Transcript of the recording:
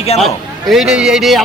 কেন? এই।